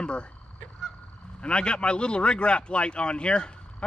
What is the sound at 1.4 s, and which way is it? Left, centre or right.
Speech, left.